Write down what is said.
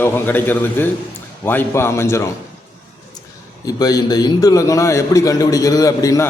யோகம் கிடைக்கிறதுக்கு வாய்ப்பாக அமைஞ்சிரும். இப்போ இந்த இந்து லக்னம் எப்படி கண்டுபிடிக்கிறது அப்படின்னா,